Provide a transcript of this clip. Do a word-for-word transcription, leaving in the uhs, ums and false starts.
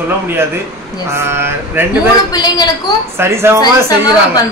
சொல்ல முடியாது. ரெண்டு பேரும் பிள்ளைங்களுக்கும் சரிசமமா செய்யறாங்க.